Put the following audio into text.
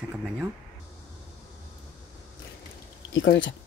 잠깐만요. 이걸